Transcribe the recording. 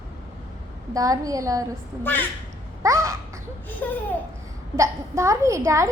దార్వి ఎలా అరుస్తుంది? దార్వి, డాడీ.